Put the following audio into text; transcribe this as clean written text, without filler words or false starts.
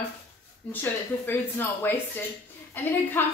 Ensure that the food's not wasted. And then it comes